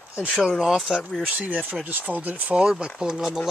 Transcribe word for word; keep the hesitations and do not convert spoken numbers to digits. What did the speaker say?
And showing off that rear seat after I just folded it forward by pulling on the